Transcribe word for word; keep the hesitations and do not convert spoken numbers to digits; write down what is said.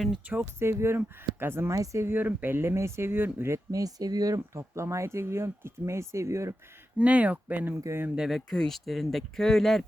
Çok seviyorum. Kazımayı seviyorum, bellemeyi seviyorum, üretmeyi seviyorum, toplamayı seviyorum, dikmeyi seviyorum. Ne yok benim köyümde ve köy işlerinde. Köyler.